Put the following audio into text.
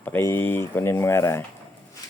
Pakikunin mo nga ra.